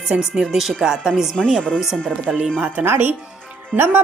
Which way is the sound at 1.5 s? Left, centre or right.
Left.